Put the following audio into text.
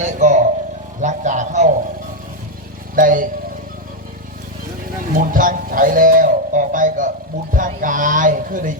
ก็หลังจากเข้า ได้ บุญทางใจแล้ว ต่อไปก็บุญทางกายคือได้